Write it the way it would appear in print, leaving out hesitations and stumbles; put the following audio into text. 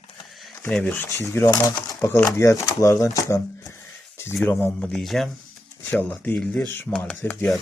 Yine bir çizgi roman. Bakalım diğer kutulardan çıkan çizgi roman mı diyeceğim. İnşallah değildir. Maalesef diğer.